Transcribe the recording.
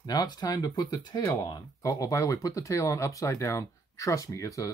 Now it's time to put the tail on. Oh, by the way, put the tail on upside down. Trust me, it's a